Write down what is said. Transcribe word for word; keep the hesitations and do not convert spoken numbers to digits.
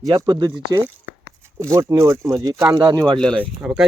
या पद्धतीचे गोट निवड म्हणजे कांदा निवडलेला आहे. आता काय.